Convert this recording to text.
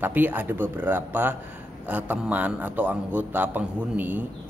Tapi ada beberapa teman atau anggota penghuni.